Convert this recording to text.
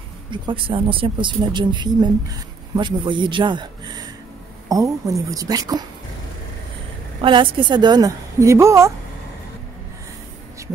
Je crois que c'est un ancien pensionnat de jeunes filles même. Moi, je me voyais déjà en haut, au niveau du balcon. Voilà ce que ça donne. Il est beau, hein? Je me